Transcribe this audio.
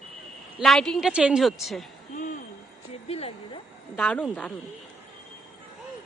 লাইটিংটা change হচ্ছে। দারুণ দারুণ।